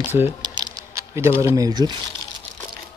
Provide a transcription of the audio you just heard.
Vidaları mevcut.